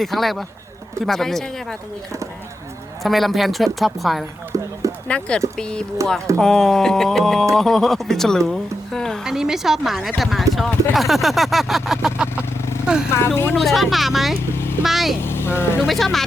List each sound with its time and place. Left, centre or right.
0.0 s speech: centre
3.0 s speech: centre
4.5 s run: right
5.0 s speech: centre
9.2 s speech: centre
12.1 s vehicle: centre
12.8 s a sound: centre
13.1 s speech: left
13.6 s speech: centre
14.5 s vehicle: left
14.8 s speech: centre
15.2 s speech: left
15.9 s speech: centre